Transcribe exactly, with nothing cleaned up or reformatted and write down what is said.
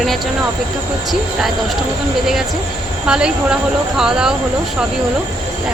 ট্রেনের জন্য অপেক্ষা করছি, প্রায় দশটা মতন বেজে গেছে। ভালোই ঘোরা হলো, খাওয়া দাওয়া হলো, সবই হলো।